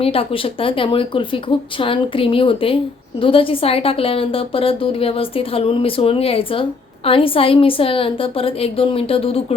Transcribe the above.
टाकू शकता, त्यामुळे कुल्फी खूप छान क्रीमी होते. दुधाची साय टाकल्यानंतर परत दूध व्यवस्थित हलवून मिसळून घ्यायचं आणि साई मिसळल्यानंतर परत 1-2 मिनटं दूध उकळून.